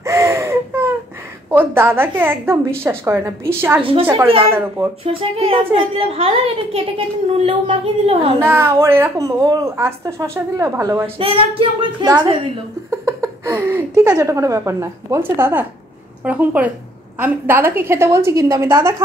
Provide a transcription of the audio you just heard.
ওর দাদাকে একদম বিশ্বাস করে না, বিশাল হিংসা করে দাদার উপর। শসাকে ঠিক আছে, দিলে ভালো লাগে, কেটে কেটে নুন লেবু মাখিয়ে দিলে ভালো। না, ওর এরকম, ওর আস্ত শসা দিলেও ভালোবাসে। কি করে খেয়ে দিল। ঠিক আছে, ওটা কোনো ব্যাপার না। বলছে দাদা ওরকম করে, আমি দাদাকে খেতে বলছি, কিন্তু আমি দাদা।